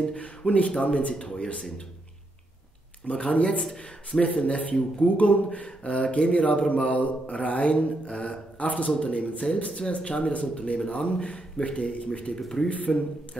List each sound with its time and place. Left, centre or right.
0.0 s speech: left
3.1 s speech: left
12.4 s speech: centre
12.6 s speech: left